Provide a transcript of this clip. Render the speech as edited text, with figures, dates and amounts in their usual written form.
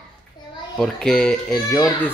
Porque el Jordi.